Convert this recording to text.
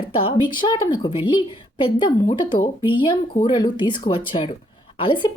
భర్త భిక్షాటనకు వెళ్ళి పెద్ద మూటతో బియ్యం కూరలు తీసుకువచ్చాడు. అలసి.